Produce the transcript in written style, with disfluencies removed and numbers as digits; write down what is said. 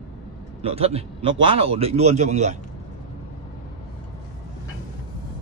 Nội thất này nó quá là ổn định luôn cho mọi người.